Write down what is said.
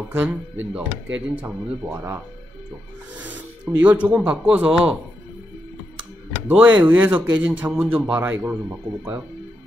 Broken window. 깨진 창문을 보아라. 그렇죠? 그럼 이걸 조금 바꿔서 너에 의해서 깨진 창문 좀 봐라, 이걸로 좀 바꿔볼까요?